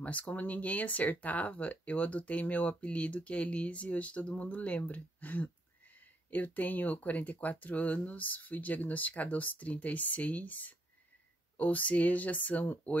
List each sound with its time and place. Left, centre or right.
0.0 s speech: left